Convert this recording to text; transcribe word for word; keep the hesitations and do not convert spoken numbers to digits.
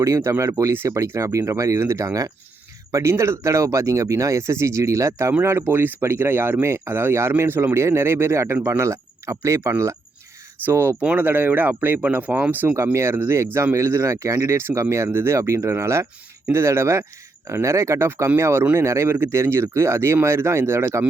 மறுபடியும் தமிழ்நாடு போலீஸே படிக்கிறேன் அப்படின்ற மாதிரி இருந்துட்டாங்க. பட் இந்த தடவை பார்த்தீங்க அப்படின்னா எஸ்எஸ்சி ஜிடியில் தமிழ்நாடு போலீஸ் படிக்கிற யாருமே, அதாவது யாருமேன்னு சொல்ல முடியாது, நிறைய பேர் அட்டன் பண்ணலை, அப்ளை பண்ணலை. ஸோ போன தடவை விட அப்ளை பண்ண ஃபார்ம்ஸும் கம்மியாக இருந்தது, எக்ஸாம் எழுதுகிற கேண்டிடேட்ஸும் கம்மியாக இருந்தது. அப்படின்றதுனால இந்த தடவை நிறைய கட் ஆஃப் கம்மியாக வரும்னு நிறைய பேருக்கு தெரிஞ்சிருக்கு. அதே மாதிரி தான் இந்த தடவை கம்மி.